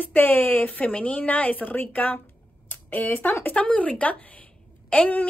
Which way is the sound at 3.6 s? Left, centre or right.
Left.